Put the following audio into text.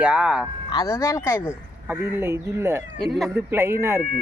அதுதான்க்கா இது. அது இல்லை, இது இல்லை, இது வந்து பிளைனாக இருக்குது.